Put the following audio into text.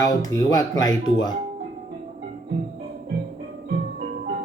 เราถือว่าไกลตัว